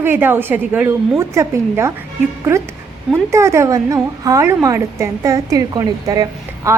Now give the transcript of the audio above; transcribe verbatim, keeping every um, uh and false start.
ಆಯುರ್ವೇದ ಔಷಧಿಗಳು ಮೂತ್ರಪಿಂಡ, ಯಕೃತ್ ಮುಂತಾದವನ್ನು ಹಾಳು ಮಾಡುತ್ತೆ ಅಂತ ತಿಳ್ಕೊಂಡಿರ್ತಾರೆ.